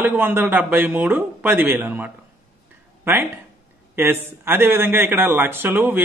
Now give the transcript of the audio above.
473 10,000 అనమాట. Right, yes. అదేవిధంగా ఇక్కడ లక్షలు,